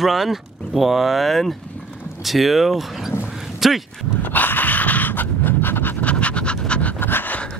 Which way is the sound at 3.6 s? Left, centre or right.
Centre.